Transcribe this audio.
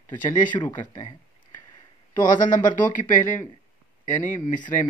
तो चलिए शुरू करते हैं। तो गज़ल नंबर 2 की पहले यानी मिसरे में।